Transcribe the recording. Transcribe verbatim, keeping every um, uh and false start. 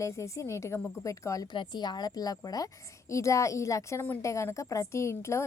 వేసేసి నీట్గా ముగ్గు పెట్టుకోవాలి ప్రతి ఆడపిల్ల కూడా. ఇలా ఈ లక్షణం ఉంటే కనుక ప్రతి ఇంట్లో.